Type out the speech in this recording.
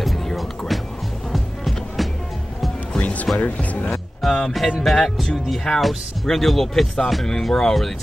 70-year-old grandma. Green sweater, you see that? Heading back to the house. We're gonna do a little pit stop. I mean, we're all really